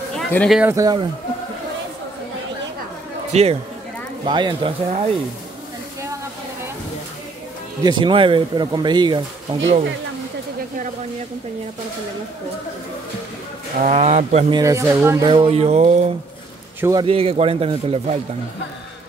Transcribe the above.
Tienen que llegar hasta allá, ¿ve? Sí llega. Vaya, entonces ahí. 19, pero con vejigas, con globo. La muchacha que ahora va a venir la compañera para poner las cosas. Ah, pues mire, según veo yo, Sugar dice que 40 minutos le faltan.